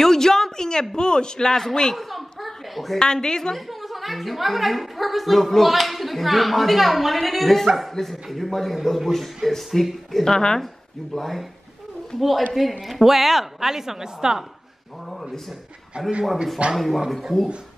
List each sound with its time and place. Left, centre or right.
0.0 s a sound: centre
0.9 s a man's voice: left
2.0 s a sound: centre
3.0 s a man's voice: centre
3.5 s a woman's voice: centre
10.1 s a man's voice: centre
11.1 s a woman's voice: centre
16.7 s a woman's voice: centre